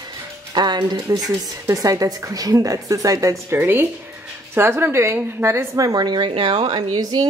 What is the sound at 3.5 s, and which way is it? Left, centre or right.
A woman's voice, right.